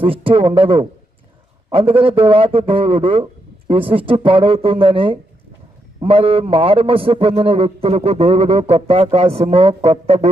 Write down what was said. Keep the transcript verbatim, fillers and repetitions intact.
సృష్టి ఉండదు. అందుకని దేవాతి దేవుడు ఈ సృష్టి పాడవుతుందని మరి మారుమనస్సు పొందిన వ్యక్తులకు దేవుడు కొత్త ఆకాశము, కొత్త భూమి.